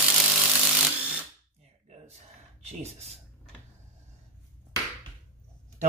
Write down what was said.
There it goes. Jesus.